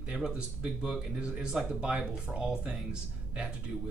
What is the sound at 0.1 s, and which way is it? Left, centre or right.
Speech, centre.